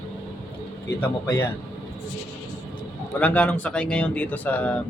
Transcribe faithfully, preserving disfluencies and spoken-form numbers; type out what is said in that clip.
Kita mo pa yan. Walang ganong sakay ngayon dito sa